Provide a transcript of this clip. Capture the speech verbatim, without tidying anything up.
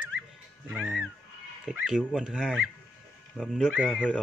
Là cách cứu con thứ hai, ngâm nước hơi ấm.